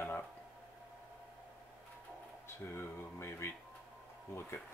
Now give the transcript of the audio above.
Up to maybe look at